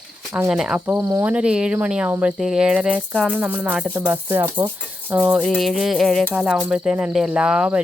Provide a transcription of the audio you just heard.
അങ്ങനെ അപ്പോൾ മോനൊരു 7 മണിയാകുമ്പോഴത്തേക്ക്, 7:30-ക്കാണ് നമ്മുടെ നാട്ടിലത്തെ ബസ്. അപ്പോൾ ഒരു 7, 7:15 ആകുമ്പോഴത്തേന് എന്റെ എല്ലാ